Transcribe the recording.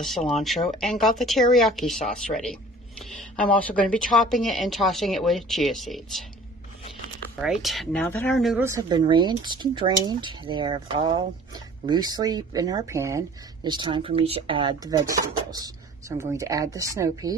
Cilantro and got the teriyaki sauce ready. I'm also going to be topping it and tossing it with chia seeds. All right, now that our noodles have been rinsed and drained, they're all loosely in our pan. It's time for me to add the vegetables. So I'm going to add the snow pea.